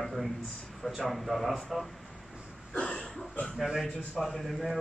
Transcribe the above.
Când făceam doar asta. Iar aici în spatele meu.